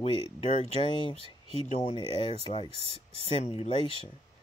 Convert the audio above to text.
With Derrick James, he doing it as like simulation.